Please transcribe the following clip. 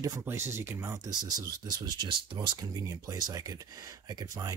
Different places you can mount this. This was just the most convenient place I could find.